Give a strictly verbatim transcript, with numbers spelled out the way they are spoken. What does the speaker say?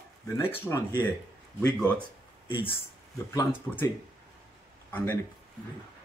The next one here we got is the plant protein, and then the